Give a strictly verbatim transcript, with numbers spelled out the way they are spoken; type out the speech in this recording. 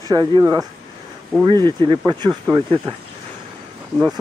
Один раз увидеть или почувствовать это. На